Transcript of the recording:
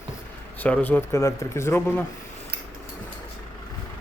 Вся розводка електрики зроблена.